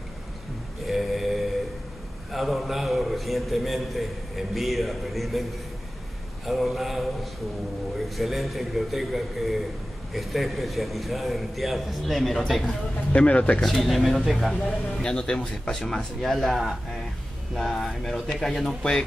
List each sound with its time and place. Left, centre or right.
0.8 s a sound: centre
2.3 s a man's voice: centre
6.4 s a man's voice: centre
8.2 s a man's voice: centre
13.1 s speech: left
13.6 s a man's voice: centre
14.5 s speech: centre
16.2 s a man's voice: centre